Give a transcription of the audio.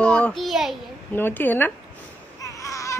Naughty है ये। Naughty है ना।